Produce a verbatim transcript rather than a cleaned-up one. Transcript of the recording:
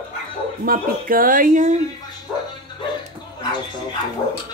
Uma picanha.